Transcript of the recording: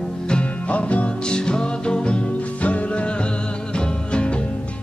A macskadomb fölött.